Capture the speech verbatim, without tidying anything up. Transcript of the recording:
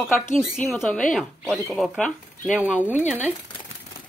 Colocar aqui em cima também, ó. Pode colocar, né? Uma unha, né?